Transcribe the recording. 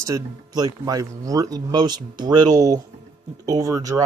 Like my most brittle, overdry.